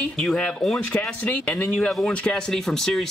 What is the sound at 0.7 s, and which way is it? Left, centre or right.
Speech, left.